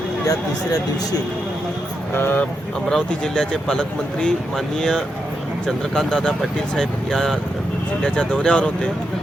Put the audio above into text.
या तिसऱ्या दिवशी अमरावती जिल्ह्याचे पालकमंत्री माननीय चंद्रकांतदादा पाटील साहेब या जिल्ह्याच्या दौऱ्यावर होते.